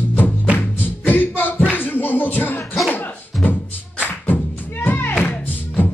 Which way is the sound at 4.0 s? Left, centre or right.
Left.